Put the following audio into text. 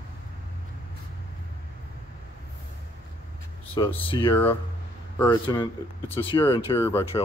It's a Sierra, or it's a Sierra interior by Trail.